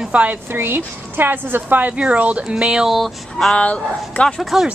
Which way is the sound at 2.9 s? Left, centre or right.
Centre.